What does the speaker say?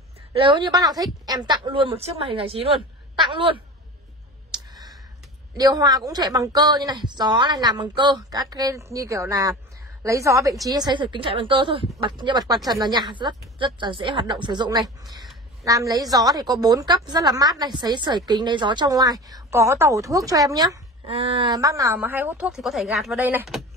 Nếu như bác nào thích em tặng luôn một chiếc màn hình giải trí luôn, tặng luôn. Điều hòa cũng chạy bằng cơ như này, gió này làm bằng cơ, các cái như kiểu là lấy gió vị trí sấy sưởi kính chạy bằng cơ thôi, bật như bật quạt trần ở nhà rất rất là dễ hoạt động sử dụng này. Làm lấy gió thì có 4 cấp rất là mát này, sấy sưởi kính lấy gió trong ngoài, có tẩu thuốc cho em nhé. Bác nào mà hay hút thuốc thì có thể gạt vào đây này.